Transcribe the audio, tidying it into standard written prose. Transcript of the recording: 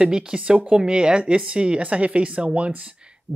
Percebi que se eu comer essa refeição antes